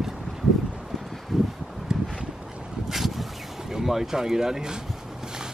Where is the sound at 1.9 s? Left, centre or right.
Right.